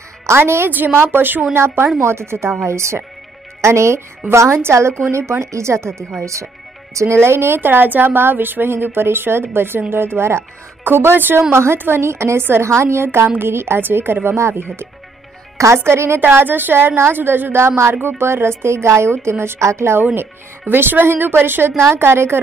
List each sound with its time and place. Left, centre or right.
0.3 s a woman's voice: right
0.9 s a woman's voice: right
6.9 s speech: right
7.2 s a woman's voice: right
15.5 s music: right
15.8 s a woman's voice: right
16.2 s a woman's voice: right
20.7 s a woman's voice: right